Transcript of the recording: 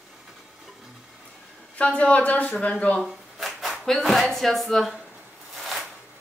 上气后蒸10分钟，烩子白切丝。